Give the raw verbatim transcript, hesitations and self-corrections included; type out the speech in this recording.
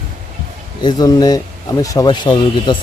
এই জন্যে আমি সবাই সহযোগিতা।